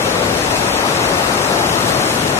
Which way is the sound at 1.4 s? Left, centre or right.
Left.